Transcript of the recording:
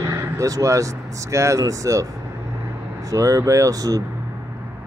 That's why it's disguising itself. So everybody else will.